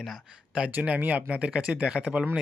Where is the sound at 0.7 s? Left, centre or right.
Right.